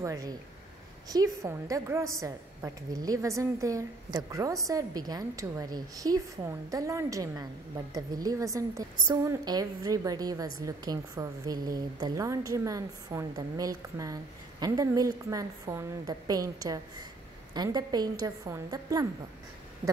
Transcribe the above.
Worry. He phoned the grocer, but Willie wasn't there. The grocer began to worry. He phoned the laundryman, but the Willie wasn't there. Soon everybody was looking for Willie. The laundryman phoned the milkman, and the milkman phoned the painter, and the painter phoned the plumber. The